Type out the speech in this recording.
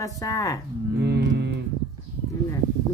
ซ่า อืม นั่นแหละ